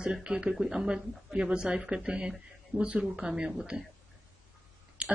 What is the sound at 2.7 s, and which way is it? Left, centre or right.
Speech, right.